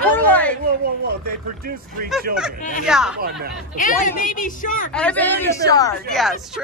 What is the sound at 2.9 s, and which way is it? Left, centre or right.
Speech, centre.